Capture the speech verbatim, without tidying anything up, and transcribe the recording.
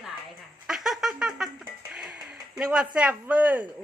หลายค่ะ นึกว่าแซ่บเวอร์